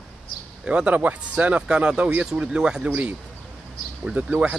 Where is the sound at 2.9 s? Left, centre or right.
Right.